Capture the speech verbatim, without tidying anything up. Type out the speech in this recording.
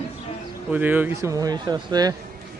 ওইদিকেও কিছু মহিষ আছে।